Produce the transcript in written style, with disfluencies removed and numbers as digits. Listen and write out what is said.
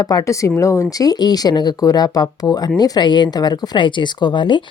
పాటు సిమ్లో ఉంచి ఈ శనగకూర పప్పు అన్నీ ఫ్రై అయ్యేంత వరకు ఫ్రై చేసుకోవాలి.